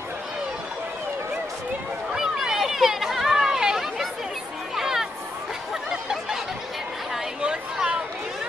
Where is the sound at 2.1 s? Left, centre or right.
Centre.